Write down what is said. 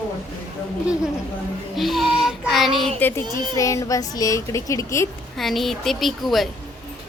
आणि इथे तिची फ्रेंड बसली आहे इकडे खिडकीत आणि इथे पिकू आहे.